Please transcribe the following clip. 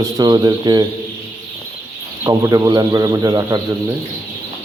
ওদেরকে কমফোর্টেবল এনভায়রনমেন্টে রাখার জন্যে।